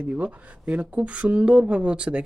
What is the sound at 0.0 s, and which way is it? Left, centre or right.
Speech, right.